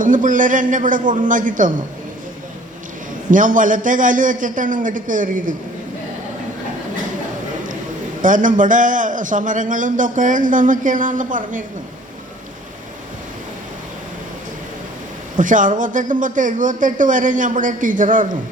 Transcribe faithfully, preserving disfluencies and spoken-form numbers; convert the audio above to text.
അന്ന് പിള്ളേർ എന്നെ ഇവിടെ കൊണ്ടുവന്നാക്കി തന്നു. ഞാൻ വലത്തെ കാല് വെച്ചിട്ടാണ് ഇങ്ങോട്ട് കയറിയത്. കാരണം ഇവിടെ സമരങ്ങളും ഇതൊക്കെ ഉണ്ടെന്നൊക്കെയാണ് അന്ന് പറഞ്ഞിരുന്നത്. പക്ഷെ അറുപത്തെട്ടും പത്ത് എഴുപത്തെട്ട് വരെ ഞാൻ ഇവിടെ ടീച്ചറായിരുന്നു.